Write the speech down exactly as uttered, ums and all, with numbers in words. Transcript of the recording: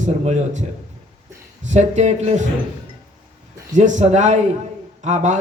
મળ્યો છે. સત્ય એટલે શું? જે સદાય આ.